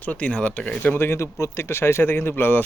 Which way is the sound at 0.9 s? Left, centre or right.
Left.